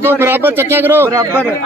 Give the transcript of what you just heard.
बराबर चक्केआ करो। बराबर।